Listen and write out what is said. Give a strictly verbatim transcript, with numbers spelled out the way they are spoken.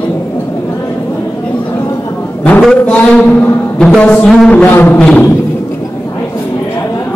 Number five, Because You Love Me.